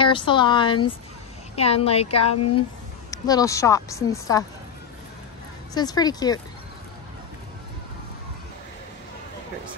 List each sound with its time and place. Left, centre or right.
0.0 s a woman's voice: centre
2.3 s speech: left
3.1 s a woman's voice: centre
5.8 s a woman's voice: centre